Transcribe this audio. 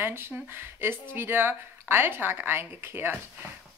Menschen ist wieder Alltag eingekehrt.